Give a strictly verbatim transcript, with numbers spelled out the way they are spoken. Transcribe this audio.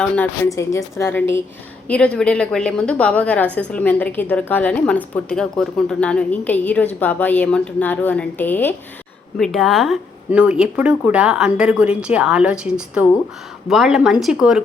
ఉన్నారు ఫ్రెండ్స్? ఏం చేస్తున్నారండి? ఈరోజు వీడియోలోకి వెళ్లే ముందు బాబా గారు ఆశీస్సులు మీ అందరికీ దొరకాలని మనస్ఫూర్తిగా కోరుకుంటున్నాను. ఇంకా ఈరోజు బాబా ఏమంటున్నారు అని అంటే, బిడ్డ, నువ్వు ఎప్పుడూ కూడా అందరి గురించి ఆలోచించుతూ వాళ్ళ మంచి కోరు.